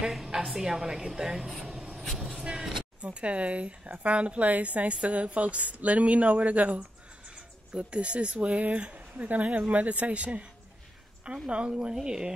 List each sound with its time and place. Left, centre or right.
0.3 s speech: right
3.0 s speech: right
11.4 s speech: right